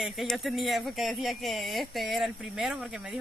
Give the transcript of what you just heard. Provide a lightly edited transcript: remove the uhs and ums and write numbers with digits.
Que yo tenía, porque decía que este era el primero, porque me dijo.